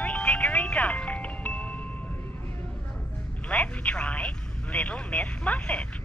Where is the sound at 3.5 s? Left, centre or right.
Centre.